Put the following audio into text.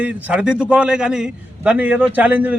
సరిదిద్దుకోవాలి కానీ దాన్ని ఏదో ఛాలెంజ్.